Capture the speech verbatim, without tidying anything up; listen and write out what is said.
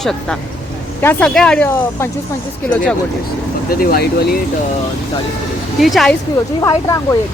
शकता. त्या सगळ्या अड- पंचवीस पंचवीस किलोच्या गोटी. फक्त ती व्हाईटवाली चाळीस किलो. ही चाळीस किलोची, ही व्हाईट रांगोळी.